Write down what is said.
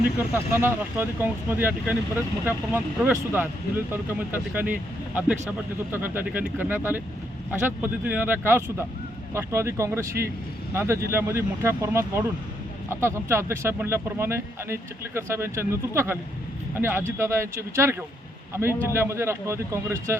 करत असताना राष्ट्रवादी काँग्रेसमध्ये या ठिकाणी बरेच मोठ्या प्रमाणात प्रवेशसुद्धा आहेत. बिलोली तालुक्यामध्ये त्या ठिकाणी अध्यक्ष साहेबांच्या नेतृत्वाखाली त्या ठिकाणी करण्यात आले. अशाच पद्धतीने येणाऱ्या काळसुद्धा राष्ट्रवादी काँग्रेस ही नांदेड जिल्ह्यामध्ये मोठ्या प्रमाणात वाढून आताच आमच्या अध्यक्ष साहेब म्हणल्याप्रमाणे आणि चिखलीकर साहेब यांच्या नेतृत्वाखाली आणि अजितदादा यांचे विचार घेऊन आम्ही जिल्ह्यामध्ये राष्ट्रवादी काँग्रेसचं.